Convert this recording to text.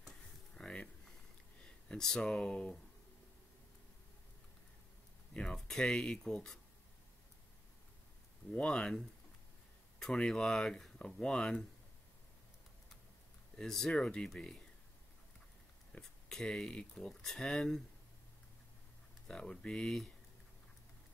Right? And so, if k equaled 1, 20 log of 1 is 0 dB. If k equaled 10, that would be